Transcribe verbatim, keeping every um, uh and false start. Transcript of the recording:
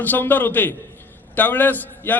सौंदर होते त्यावेळेस या.